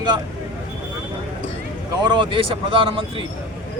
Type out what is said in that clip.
గౌరవ దేశ ప్రధానమంత్రి.